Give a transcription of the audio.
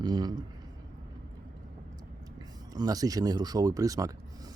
Насичений грушовий присмак.